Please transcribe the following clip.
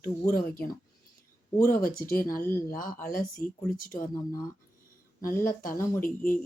ஊற வைக்கணும். ஊற வச்சுட்டு நல்லா அலசி குளிச்சுட்டு வந்தோம்னா நல்லா தலைமுடி.